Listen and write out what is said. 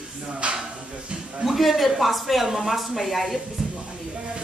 Mu génnee paas fayal ma, maa suma yaay yépp si ñoo Amérique.